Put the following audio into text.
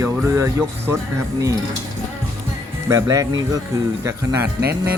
ตี๋ยวเรือยกซดนะครับนี่ แบบแรกนี่ก็คือจะขนาดแน่น